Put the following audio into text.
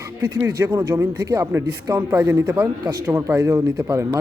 পৃথিবীর যে কোনো জমিন থেকে আপনি ডিসকাউন্ট প্রাইজে নিতে পারেন, কাস্টমার প্রাইজেও নিতে পারেন।